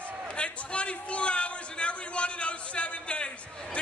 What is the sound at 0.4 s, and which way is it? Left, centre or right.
A man's voice, left.